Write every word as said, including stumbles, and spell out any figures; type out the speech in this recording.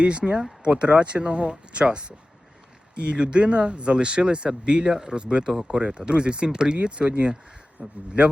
Тижня потраченого часу. І людина залишилася біля розбитого корита. Друзі, всім привіт! Сьогодні для